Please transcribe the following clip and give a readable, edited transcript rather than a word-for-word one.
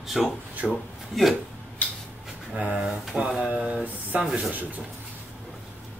手手。耶。花了3个小时做。